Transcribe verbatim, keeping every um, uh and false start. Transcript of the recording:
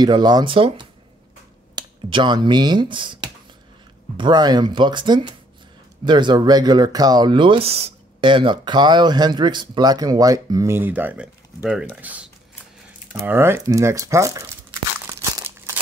Alonso, John Means, Byron Buxton. There's a regular Kyle Lewis and a Kyle Hendricks black and white mini diamond. Very nice. All right, next pack.